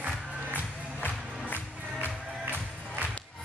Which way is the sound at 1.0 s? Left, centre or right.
Left.